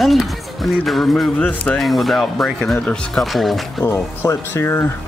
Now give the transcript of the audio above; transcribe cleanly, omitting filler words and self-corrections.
We need to remove this thing without breaking it. There's a couple little clips here.